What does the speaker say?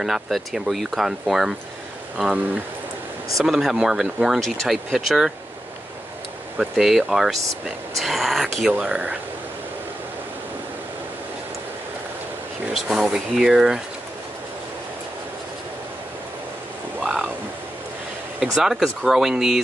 Not the Tiempo Yukon form. Some of them have more of an orangey type picture, but they are spectacular. Here's one over here. Wow. Exotica's growing these.